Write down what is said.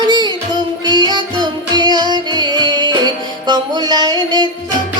থমকিয়া থমকিয়া রে, কমলায় নৃত্য।